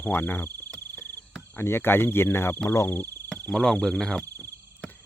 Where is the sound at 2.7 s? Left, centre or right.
Left.